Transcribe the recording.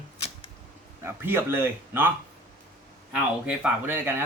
เพียบเลยเนาะ โอเคฝากไว้ด้วยกันนะ